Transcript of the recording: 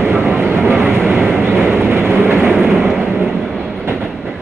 (no speech)